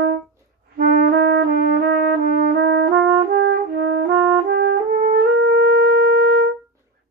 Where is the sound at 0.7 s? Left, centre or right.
Right.